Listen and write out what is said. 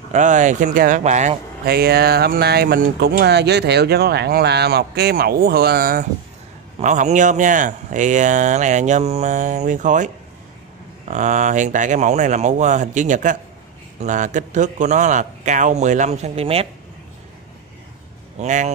Rồi, xin chào các bạn. Thì hôm nay mình cũng giới thiệu cho các bạn là một cái mẫu họng nhôm nha. Thì cái này là nhôm nguyên khối. Hiện tại cái mẫu này là mẫu hình chữ nhật á, là kích thước của nó là cao 15 cm, ngang.